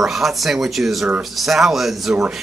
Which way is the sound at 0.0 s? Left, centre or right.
Centre.